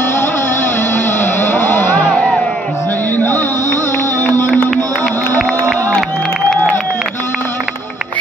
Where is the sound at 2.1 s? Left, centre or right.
Centre.